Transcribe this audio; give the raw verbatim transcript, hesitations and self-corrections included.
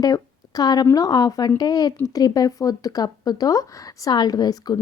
అంటే కారంలో హాఫ్ అంటే three by fourth కప్పుతో సాల్ట్ వేసుకుంటున్నాను.